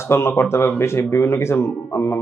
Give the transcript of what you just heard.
কাজকর্ম করতে হবে, বেশি বিভিন্ন কিছু।